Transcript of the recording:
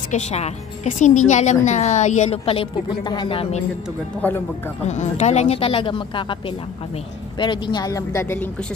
Ko siya. Kasi hindi niya alam na yellow pala yung pupuntahan namin. Ganito, ganito. Kala magkakape. Kala niya talaga magkakape lang kami. Pero di niya alam dadaling ko siya.